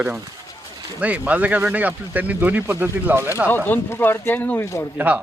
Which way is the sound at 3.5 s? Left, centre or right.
Left.